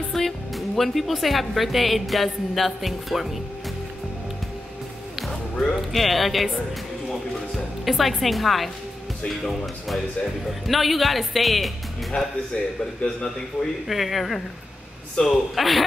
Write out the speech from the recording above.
Honestly, when people say happy birthday, it does nothing for me. For real? Yeah, like it's. What you want people to say? It's like saying hi. So you don't want somebody to say happy birthday? No, you got to say it. You have to say it, but it does nothing for you? So.